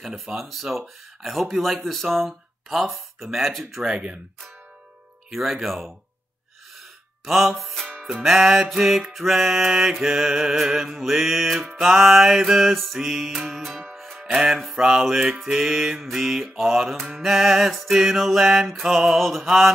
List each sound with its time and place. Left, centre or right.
0.0 s mantra: centre
3.8 s speech: centre
5.3 s mantra: centre
7.2 s mantra: centre
13.9 s music: centre
14.2 s music: centre
15.4 s mantra: centre